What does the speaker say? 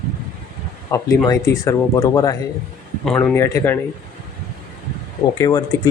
आपली माहिती सर्व बरोबर आहे, म्हणून या ठिकाणी ओकेवरती क्लिक.